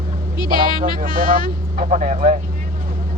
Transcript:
พี่แดงนะคะ ทุกแผนกเลย